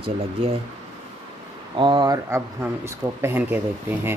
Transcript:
लग गया है। और अब हम इसको पहन के देखते हैं।